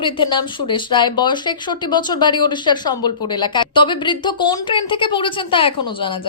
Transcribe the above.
বৃদ্ধের নাম সুরেশ রায়, বয়স 61 বছর, বাড়ি ওড়িশার সম্বলপুর এলাকায়। তবে বৃদ্ধ কোন ট্রেন থেকে পড়েছেন তা এখনো জানা যায়।